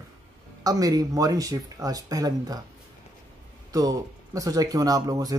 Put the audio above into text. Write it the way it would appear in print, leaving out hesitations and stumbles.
अब मेरी morning shift आज पहला दिन था, तो मैं सोचा क्यों ना आप लोगों से।